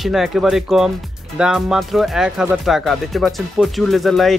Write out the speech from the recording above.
না, একেবারে কম দাম, মাত্র 1000 টাকা। দেখতে পাচ্ছেন প্রচুর লেজার লাইট।